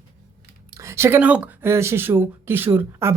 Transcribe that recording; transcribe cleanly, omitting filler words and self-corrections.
সেখানে হোক শিশু, কিশোর।